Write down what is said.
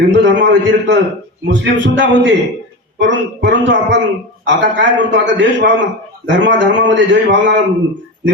हिंदू धर्माव्यतिरिक्त मुस्लिम सुद्धा होते. परंतु आपण आता काय करतो? आता देशभावना, धर्माधर्मामध्ये द्वेषभावना.